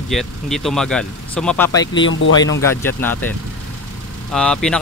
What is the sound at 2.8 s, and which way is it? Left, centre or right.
Speech, centre.